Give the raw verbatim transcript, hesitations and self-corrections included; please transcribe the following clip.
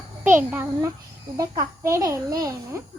കപ്പ ഉണ്ടാവുന്ന ഇത് കപ്പയുടെ ഇലയാണ്.